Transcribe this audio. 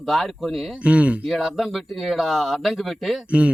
దారి కొని ఈడ అద్దం పెట్టి, ఈడ అడ్డంకి పెట్టి.